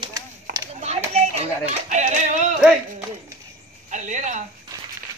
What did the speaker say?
అరే లేరా.